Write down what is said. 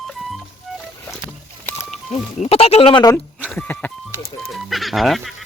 Patagal naman ron. Ha?